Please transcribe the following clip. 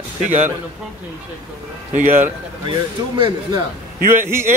He got it. He got it. 2 minutes now. He.